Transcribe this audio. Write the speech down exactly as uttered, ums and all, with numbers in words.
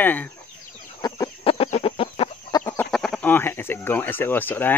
Oh, esek gong, esek rosok dah.